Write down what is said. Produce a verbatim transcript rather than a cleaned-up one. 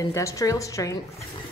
Industrial strength.